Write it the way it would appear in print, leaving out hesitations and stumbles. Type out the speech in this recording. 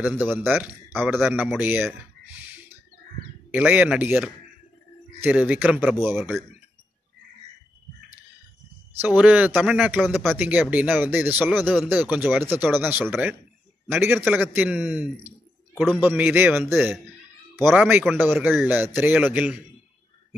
இருந்து வந்தார். அவர்தான் நம்முடைய இளைய நடிகர் திரு விக்ரம் பிரபு அவர்கள். ஸோ ஒரு தமிழ்நாட்டில் வந்து பார்த்தீங்க அப்படின்னா வந்து இது சொல்வது வந்து கொஞ்சம் வருத்தத்தோடு தான் சொல்கிறேன். நடிகர் திலகத்தின் குடும்பம் மீதே வந்து பொறாமை கொண்டவர்கள் திரையுலகில்.